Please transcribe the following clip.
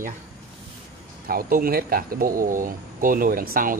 Tháo tung hết cả cái bộ cô nồi đằng sau.